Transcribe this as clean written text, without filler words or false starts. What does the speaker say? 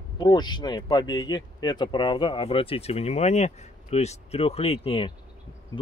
Прочные побеги, это правда, обратите внимание. То есть трехлетние.